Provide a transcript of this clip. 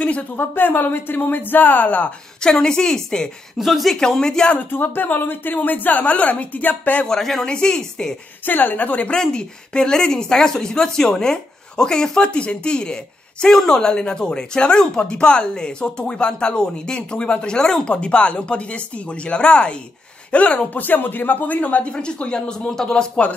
E tu vabbè, ma lo metteremo mezzala, cioè non esiste. Nzonzi che è un mediano e tu vabbè, ma lo metteremo mezzala, ma allora mettiti a pecora, cioè non esiste. Sei l'allenatore, prendi per le redini sta cazzo di situazione, ok, e fatti sentire. Sei o no l'allenatore? Ce l'avrai un po' di palle sotto quei pantaloni, dentro quei pantaloni, ce l'avrai un po' di palle, un po' di testicoli, ce l'avrai. E allora non possiamo dire, ma poverino, ma Di Francesco gli hanno smontato la squadra.